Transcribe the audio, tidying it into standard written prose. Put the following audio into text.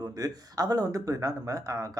வந்து அவள வந்து பார்த்தீங்கன்னா நம்ம